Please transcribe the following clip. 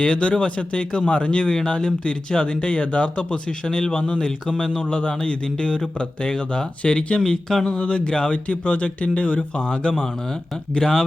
ഏതൊരു വശത്തേക്ക് മറിഞ്ഞു വീണാലും തിരിച്ച് അതിന്റെ യഥാർത്ഥ പൊസിഷനിൽ വന്ന് നിൽക്കുമെന്നുള്ളതാണ് ഇതിന്റെ ഒരു പ്രത്യേകത. ശരിക്കും ഈ കാണുന്നത് ഗ്രാവിറ്റി പ്രോജക്റ്റിന്റെ ഒരു ഭാഗമാണ്.